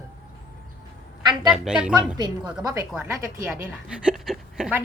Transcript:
อันแต่ แบบใดอีก แต่คนเป็นข่อยก็บ่ไปกอดลาวจักเทื่อเด้ล่ะ บัด